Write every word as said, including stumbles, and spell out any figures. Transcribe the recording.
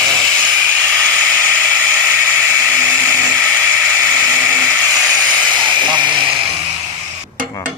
ปากล่องนี่นะ